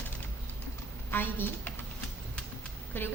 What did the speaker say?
id. 그리고